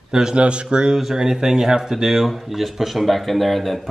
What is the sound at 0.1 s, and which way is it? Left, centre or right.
Speech, right.